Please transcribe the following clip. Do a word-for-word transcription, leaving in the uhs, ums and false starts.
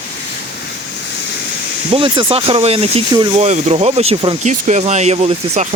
Вулиця Сахарова є не тільки у Львові, в Дрогобичі, Франківську, я знаю, є вулиці Сахарова.